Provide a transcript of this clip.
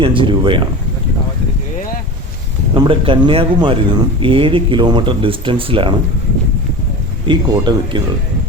5 രൂപയാണ്. നമ്മുടെ കന്യാകുമാരിയിൽ നിന്നും 7 കിലോമീറ്റർ ഡിസ്റ്റൻസിലാണ് ഈ കോട്ട നിൽക്കുന്നത്.